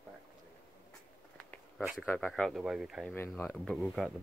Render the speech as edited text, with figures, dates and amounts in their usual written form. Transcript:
We have to go back out the way we came in, like, but we'll go out the